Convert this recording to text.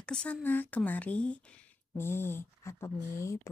Kesana kemari. Nih, Atomy.